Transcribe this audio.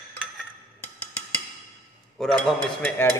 और अब हम इसमें ऐड